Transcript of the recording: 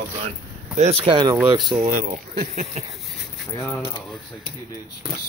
Done. This kind of looks a little, I don't know, it looks like two dudes just